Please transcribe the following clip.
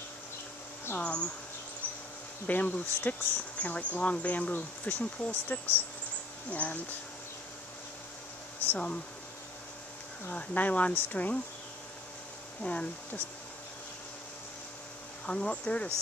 bamboo sticks, kind of like long bamboo fishing pole sticks, and some nylon string, and just hung them up there to